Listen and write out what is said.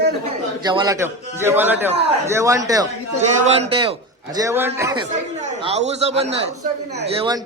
जेवायला ठेव, जेवायला ठेव, जेवण ठेव, जेवण ठेव, जेवण ठेव. आऊस पण नाही जेवण.